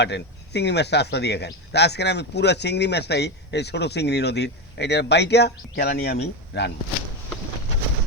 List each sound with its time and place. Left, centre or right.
0.0 s speech: left